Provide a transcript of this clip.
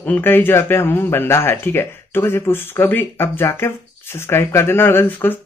उनका ही जो यहाँ पे हम बंदा है, ठीक है। तो गाइस उसका भी आप जाके सब्सक्राइब कर देना और उसको।